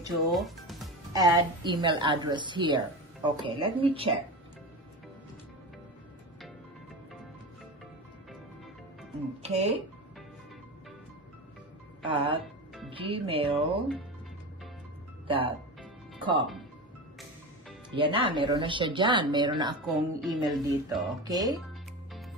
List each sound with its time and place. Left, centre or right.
0.0 s speech: centre
9.4 s speech: centre
12.1 s speech: centre
15.2 s speech: centre
15.8 s music: centre
17.9 s speech: centre
20.2 s speech: centre